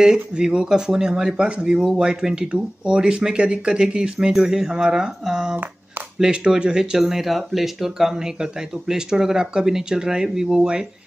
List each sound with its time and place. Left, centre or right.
0.0 s speech: centre